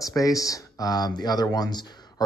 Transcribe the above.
Space. The other ones are